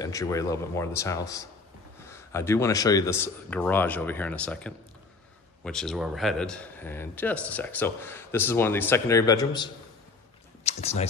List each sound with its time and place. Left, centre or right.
0.0 s speech: centre